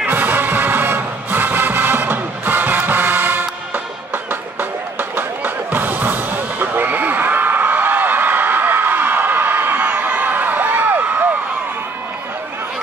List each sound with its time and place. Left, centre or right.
0.1 s music: right